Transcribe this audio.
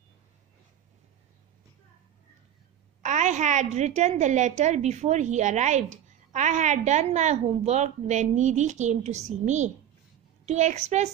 I had written the letter before he arrived. I had done my homework when Nidhi came to see me. To express